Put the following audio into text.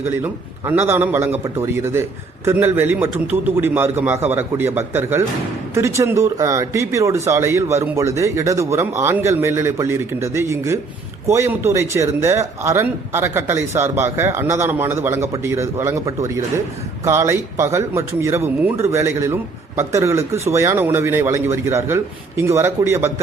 களிலும் அன்னதானம் வழங்கப்பட்டு வருகிறது. திருநெல்வேலி மற்றும் தூத்துக்குடி மார்க்கமாக வரக்கூடிய பக்தர்கள் திருச்செந்தூர் டிபி ரோடு சாலையில் வரும்பொழுது இடதுபுறம் ஆண்கள் மேல்நிலைப்பள்ளி இருக்கின்றது. இங்கு கோயம்புத்தூரைச் சேர்ந்த அரண் அறக்கட்டளை சார்பாக அன்னதானமானது வழங்கப்பட்டு வருகிறது. காலை, பகல் மற்றும் இரவு 3 வேளைகளிலும் பக்தர்களுக்கு சுவையான உணவினை வழங்கி வருகிறார்கள். இங்கு வரக்கூடிய பக்தர்கள்.